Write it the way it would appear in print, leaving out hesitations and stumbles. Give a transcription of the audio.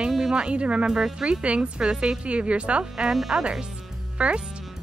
We want you to remember three things for the safety of yourself and others. First,